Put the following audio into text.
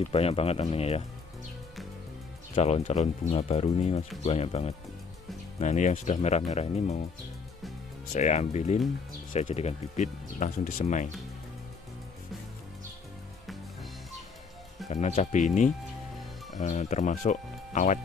Banyak banget anunya ya, calon-calon bunga baru nih masih banyak banget. Nah, ini yang sudah merah-merah ini mau saya ambilin, saya jadikan bibit, langsung disemai. Karena cabai ini termasuk awet.